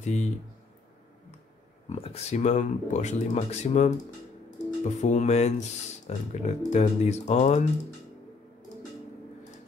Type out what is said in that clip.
Maximum, partially maximum, performance. I'm gonna turn these on.